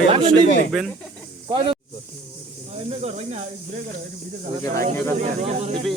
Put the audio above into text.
অবশ্যই দেখবেন।